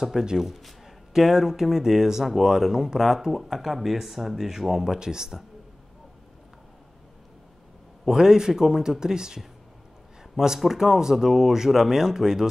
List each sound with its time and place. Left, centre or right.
0.0 s speech: centre
0.4 s a man's voice: centre
4.9 s speech: centre
8.1 s speech: centre
10.6 s speech: centre